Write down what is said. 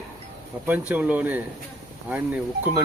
ప్రపంచంలోనే ఆయన్ని ఉక్కు.